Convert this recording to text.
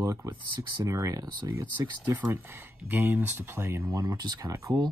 Book with 6 scenarios. So you get 6 different games to play in one, which is kind of cool.